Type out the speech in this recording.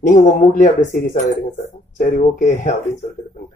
நீங்கள் உங்கள் மூட்லேயே அப்படியே சீரியஸாக இருங்க சார். சரி ஓகே அப்படின்னு சொல்லிட்டு இது பண்ணிட்டேன்.